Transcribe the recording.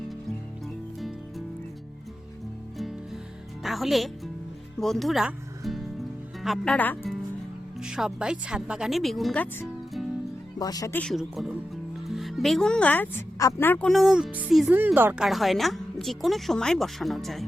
তাহলে বন্ধুরা, আপনারা সবাই ছাদ বাগানে বেগুন গাছ বসাতে শুরু করুন। বেগুন গাছ আপনার কোনো সিজন দরকার হয় না, যে কোনো সময় বসানো যায়।